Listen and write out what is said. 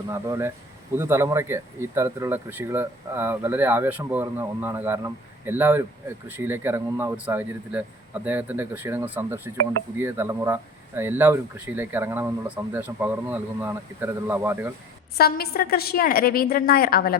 അതുപോലെ പുതുതലമുറയ്ക്ക് ഈ തരത്തിലുള്ള കൃഷികൾ വളരെ ആവേശം പകരുന്ന ഒന്നാണ്. കാരണം എല്ലാവരും കൃഷിയിലേക്ക് ഇറങ്ങുന്ന ഒരു സാഹചര്യത്തിൽ അദ്ദേഹത്തിന്റെ കൃഷിയിടങ്ങൾ സന്ദർശിച്ചുകൊണ്ട് പുതിയ തലമുറ എല്ലാവരും കൃഷിയിലേക്ക് ഇറങ്ങണമെന്നുള്ള സന്ദേശം പകർന്നു നൽകുന്നതാണ് ഇത്തരത്തിലുള്ള അവാർഡുകൾ. സമ്മിശ്ര കൃഷിയാണ് രവീന്ദ്രൻ നായർ അവലംബിക്കുന്നത്.